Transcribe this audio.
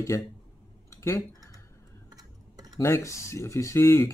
Again. Okay, next, if you see, you